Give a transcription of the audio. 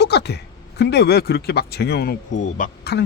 똑같아. 근데 왜 그렇게 막 쟁여놓고 막 하는?